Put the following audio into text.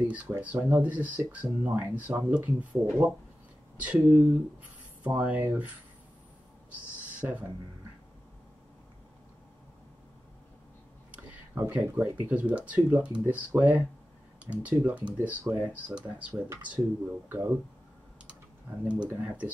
These squares. So I know this is 6 and 9, so I'm looking for 2, 5, 7. Okay, great, because we've got 2 blocking this square and 2 blocking this square, so that's where the 2 will go. And then we're going to have this